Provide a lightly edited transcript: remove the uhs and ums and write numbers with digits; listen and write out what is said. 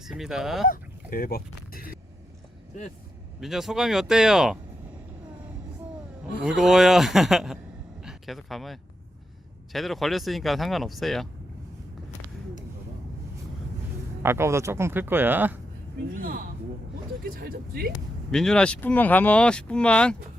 습니다. 대박. 민자 소감이 어때요? 무거워요. 계속 감아요. 제대로 걸렸으니까 상관없어요. 아까보다 조금 클 거야. 민준아, 어떻게 잘 잡지? 민준아, 10분만 감어. 10분만.